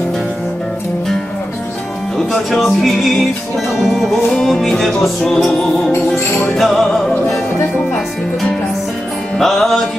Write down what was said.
Tuttu ciò chì fù ùn mi ne possu scurdà. Peut-être en face, du côté place. Ma di